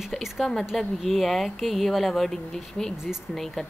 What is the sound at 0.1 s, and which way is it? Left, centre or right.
Speech, centre.